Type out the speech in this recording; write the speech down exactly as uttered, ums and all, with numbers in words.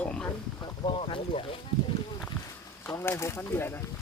ผม หกพันเบี้ย สองไร่หกพันเบี้ยนะ